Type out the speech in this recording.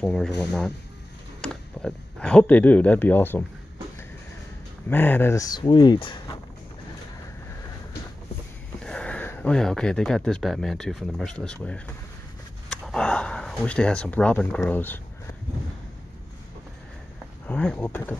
Transformers or whatnot. But I hope they do. That'd be awesome. Man, that is sweet. Oh yeah, okay, they got this Batman too from the Merciless Wave. I wish they had some Robin Crows. All right, we'll pick up